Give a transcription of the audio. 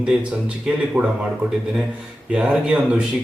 ಹಿಂದೆ ಸಂಚಿಕೆಯಲ್ಲಿ ಕೂಡ ಮಾಡಿಕೊಟ್ಟಿದ್ದೇನೆ. ಯಾರಿಗೆ ಒಂದು.